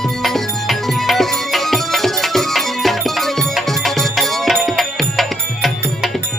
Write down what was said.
(no speech)